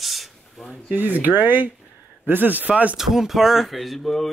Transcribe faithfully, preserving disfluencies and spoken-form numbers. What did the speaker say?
He's gray. This is Faz Toomper. Crazy boy.